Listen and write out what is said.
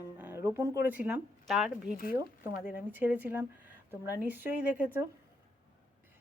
রোপণ করেছিলাম, তার ভিডিও তোমাদের আমি ছেড়েছিলাম, তোমরা নিশ্চয়ই দেখেছো।